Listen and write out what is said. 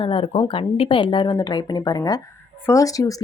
நல்லாயிருக்கும். கண்டிப்பாக எல்லோரும் வந்து ட்ரை பண்ணி பாருங்கள். ஃபர்ஸ்ட் யூஸ்லேயே.